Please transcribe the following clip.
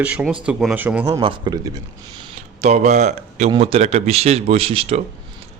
সমস্ত গুনাহসমূহ মাফ করে দিবেন। তওবা এ উম্মতের একটা বিশেষ বৈশিষ্ট্য।